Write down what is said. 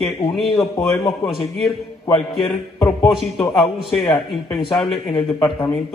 Que unidos podemos conseguir cualquier propósito, aún sea impensable en el departamento.